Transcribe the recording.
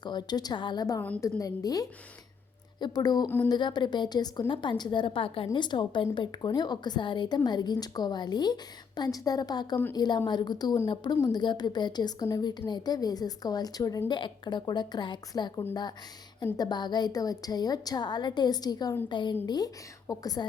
చేసుకోవచ్చు, చాలా బాగుంటుందండి. ఇప్పుడు ముందుగా ప్రిపేర్ చేసుకున్న పంచదార పాకాన్ని స్టవ్ పైన పెట్టుకొని ఒక్కసారి అయితే మరిగించుకోవాలి. పంచదార పాకం ఇలా మరుగుతూ ఉన్నప్పుడు ముందుగా ప్రిపేర్ చేసుకున్న వీటిని అయితే వేసేసుకోవాలి. చూడండి, ఎక్కడ కూడా క్రాక్స్ లేకుండా ఎంత బాగా అయితే వచ్చాయో, చాలా టేస్టీగా ఉంటాయండి. ఒక్కసారి.